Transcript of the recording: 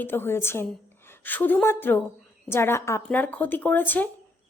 হয়েছেন। শুধুমাত্র যারা আপনার ক্ষতি করেছে।